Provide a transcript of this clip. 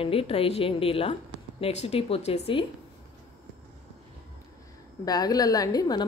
Try చేయండి ఇలా. Next tip వచ్చేసి బ్యాగులల్లో అండి మనం.